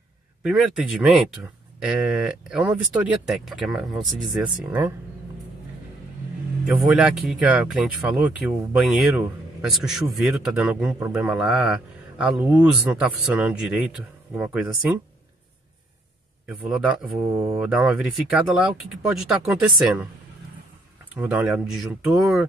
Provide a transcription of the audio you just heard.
Primeiro atendimento é uma vistoria técnica, vamos dizer assim, né? Eu vou olhar aqui que o cliente falou que o banheiro, parece que o chuveiro tá dando algum problema lá, a luz não tá funcionando direito, alguma coisa assim. Eu vou dar uma verificada lá o que que pode estar acontecendo. Vou dar uma olhada no disjuntor,